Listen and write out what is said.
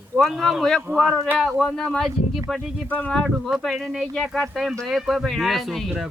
ઓમ નો હું એક કુંવારો રહ્યા, ઓમ નો મારી જિંદગી પટી ગઈ, પણ મારા ડોહો પૈણે નહીં ગયા કા તઈ ભાઈ કોઈ પૈણાય નહીં. છોકરા.